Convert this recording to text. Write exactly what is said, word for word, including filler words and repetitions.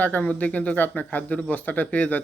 টাকার মধ্যে কিন্তু আপনার খাদ্যের বস্তাটা পেয়ে যাচ্ছেন।